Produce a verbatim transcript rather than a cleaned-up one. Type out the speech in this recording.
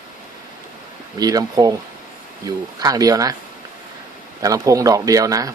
มีลำโพง อยู่ข้างเดียวนะ แต่ลำโพงดอกเดียวนะ